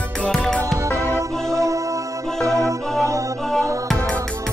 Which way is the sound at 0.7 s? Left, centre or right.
Right.